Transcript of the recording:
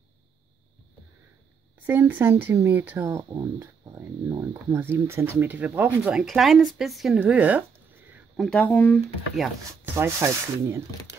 10 cm und bei 9,7 cm. Wir brauchen so ein kleines bisschen Höhe und darum, ja, zwei Falzlinien.